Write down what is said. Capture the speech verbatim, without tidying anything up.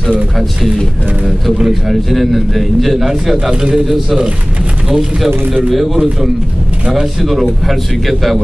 같이 더불어 잘 지냈는데 이제 날씨가 따뜻해져서 노숙자분들 외부로 좀 나가시도록 할 수 있겠다고.